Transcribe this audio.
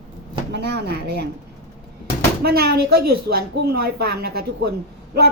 มะนาวหนาแรง มะนาวนี่ก็อยู่สวนกุ้งน้อยฟาร์มนะคะ ทุกคนรอบ